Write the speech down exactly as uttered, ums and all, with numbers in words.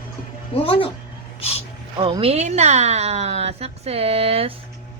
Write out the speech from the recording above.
Yung ano? Oh, umihi na. Success.